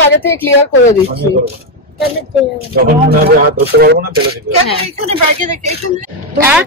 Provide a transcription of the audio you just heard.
আগে থেকে ক্লিয়ার করে দিচ্ছি। যখন মনে হবে আর ধরতে পারবো না, ফেলে দিবে। এখানে ব্যাগে রেখে এখানে। এক।